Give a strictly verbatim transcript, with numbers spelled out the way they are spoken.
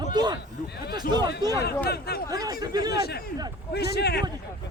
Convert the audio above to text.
Антон! Это что, Антон? Давай, собирайся! Выше!